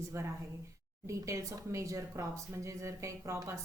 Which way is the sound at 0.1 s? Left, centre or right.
Right.